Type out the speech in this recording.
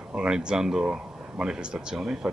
Organizzando manifestazioni.